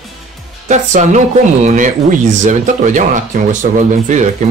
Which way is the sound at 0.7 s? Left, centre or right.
Right.